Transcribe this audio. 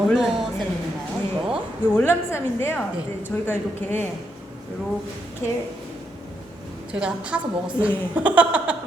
연어 샐러드인가요? 예. 이거? 이게 월남쌈인데요. 네. 이제 저희가 이렇게 저희가 다 파서 먹었어요. 예.